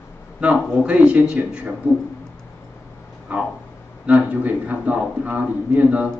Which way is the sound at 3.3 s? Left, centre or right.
Right.